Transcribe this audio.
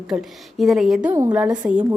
இதில் எது உங்களால் செய்ய